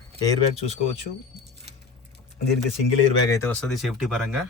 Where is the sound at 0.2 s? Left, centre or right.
Centre.